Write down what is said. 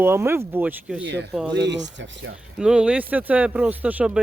А ми в бочки все палимо. Листя вся. Ну, листя це просто, щоб.